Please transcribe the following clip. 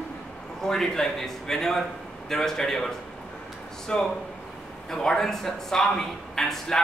hold it like this whenever there were study hours. So the warden saw me and slapped.